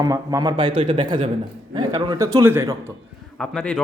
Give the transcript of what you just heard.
মামার পায়ে তো এটা দেখা যাবে না, হ্যাঁ, কারণ ওটা চলে যায় রক্ত। আপনার এই।